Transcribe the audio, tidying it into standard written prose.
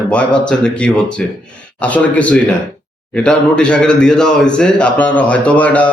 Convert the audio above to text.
ভয় পাচ্ছেন যে কি হচ্ছে। আসলে কিছুই না, এটা নোটিশ আকারে দিয়ে দেওয়া হয়েছে। আপনারা হয়তোবা এটা